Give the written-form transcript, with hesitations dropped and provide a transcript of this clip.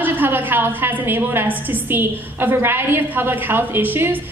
Of Public Health has enabled us to see a variety of public health issues.